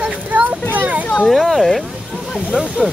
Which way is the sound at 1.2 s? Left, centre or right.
Centre.